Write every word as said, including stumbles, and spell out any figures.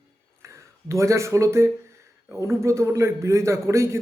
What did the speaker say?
দু হাজার ষোলোতে অনুব্রত মণ্ডলের বিরোধিতা করেই কিন্তু।